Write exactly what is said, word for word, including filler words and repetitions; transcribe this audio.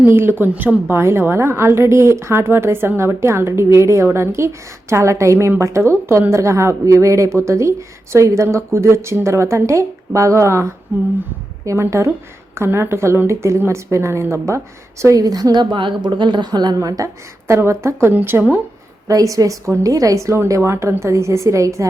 నీళ్ళు కొంచెం బాయిల్ అవ్వాలా. Already hot water వేసాం కాబట్టి ఆల్రెడీ వేడి అవ్వడానికి చాలా టైం ఏం పట్టదు, తొందరగా వేడైపోతుంది. సో ఈ విధంగా కుది వచ్చిన తర్వాత, అంటే బాగా ఏమంటారు, కర్ణాటకలో ఉండి తెలుగు మర్చిపోయినా నేందబ్బా. సో ఈ విధంగా బాగా బుడగలు రావాలన్నమాట. తర్వాత కొంచెము రైస్ వేసుకోండి. రైస్లో ఉండే వాటర్ అంతా తీసేసి రైస్.